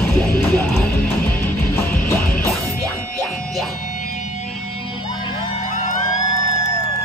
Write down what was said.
Yeah.